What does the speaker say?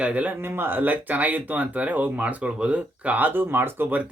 ಇದೆಲ್ಲ ನಿಮ್ಮ ಲಕ್ ಚೆನ್ನಾಗಿತ್ತು ಅಂತಂದರೆ ಹೋಗಿ ಮಾಡಿಸ್ಕೊಳ್ಬೋದು. ಕಾದು ಮಾಡಿಸ್ಕೊ ಬರ್ತೀವಿ.